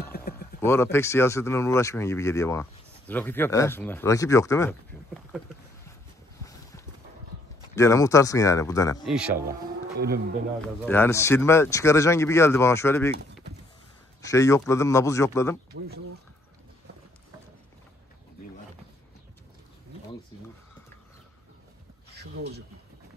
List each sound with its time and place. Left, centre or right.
0.0 s wild animals: left
0.7 s speech: centre
7.7 s speech: centre
9.0 s speech: centre
9.5 s speech: right
10.6 s speech: centre
14.2 s speech: centre
15.7 s a sound: right
22.1 s a sound: right